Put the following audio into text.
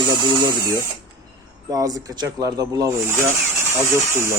Bulunabiliyor. Bazı kaçaklarda bulamayınca azot kullanıyor.